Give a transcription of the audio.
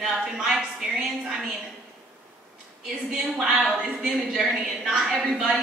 Enough. In my experience, I mean, it's been wild. It's been a journey, and not everybody